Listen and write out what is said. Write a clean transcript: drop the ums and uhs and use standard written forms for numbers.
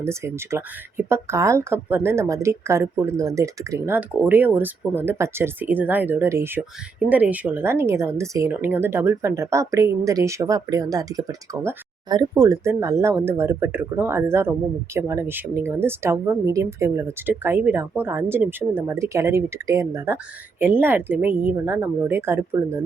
வந்து செஞ்சுக்கலாம். இப்போ 1/4 கப் வந்து இந்த மாதிரி கருப்பு உளுந்து வந்து எடுத்துக்கிறீங்கன்னா அதுக்கு ஒரே ஒரு ஸ்பூன் வந்து பச்சரிசி. இதுதான் இதோட ரேஷியோ. இந்த ரேஷியோவில் தான் நீங்கள் இதை வந்து செய்யணும். நீங்கள் வந்து டபுள் பண்ணுறப்ப அப்படியே இந்த ரேஷியோவை அப்படியே வந்து அதிகப்படுத்திக்கோங்க. கருப்பு உளுந்து நல்லா வந்து வறுபட்டிருக்கணும். அதுதான் ரொம்ப முக்கியமான விஷயம். நீங்கள் வந்து ஸ்டவ்வை மீடியம் ஃப்ளேமில் வச்சுட்டு கைவிடாமல் ஒரு 5 நிமிஷம் இந்த மாதிரி கிளறி விட்டுக்கிட்டே இருந்தால் தான் எல்லா இடத்துலையுமே ஈவனாக நம்மளுடைய கருப்பு உளுந்து வந்து.